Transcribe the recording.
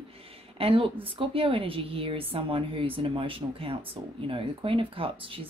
And look, the Scorpio energy here is someone who's an emotional counsel. You know, the Queen of Cups, she's